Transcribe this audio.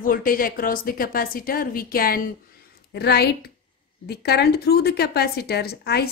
Voltage across the capacitor, we can write the current through the capacitor.